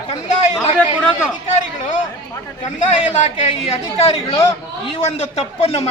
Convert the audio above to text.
ಕಂದಾಯ ಇಲಾಖೆ ಈ ಅಧಿಕಾರಿಗಳು ಈ ಒಂದು ತಪ್ಪನ್ನು.